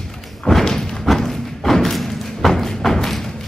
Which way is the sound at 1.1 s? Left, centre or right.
Centre.